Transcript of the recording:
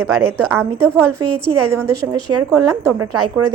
পারে। তো আমি তো ফল পেয়েছি, তাই তোমাদের সঙ্গে শেয়ার করলাম, তোমরা ট্রাই করে।